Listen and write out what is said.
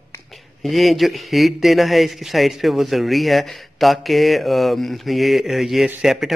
ये जो हीट देना है इसकी साइड्स पे वो ज़रूरी है ताकि ये सेपरेट।